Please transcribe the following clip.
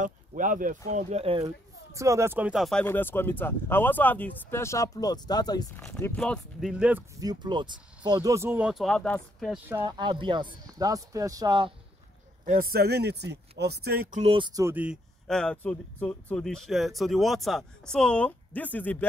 We have a 400, 300 square meter, 500 square meter. And we also have the special plot, that is the plot, the lake view plot, for those who want to have that special ambience, that special serenity of staying close to the water. So this is the best.